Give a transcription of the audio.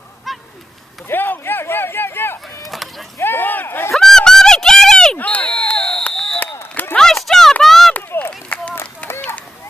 Yeah. Come on, Bobby, get him! Nice job, Bob!